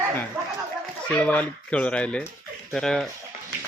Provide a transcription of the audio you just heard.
हां, शिळबॉल खेळू राहिले तर.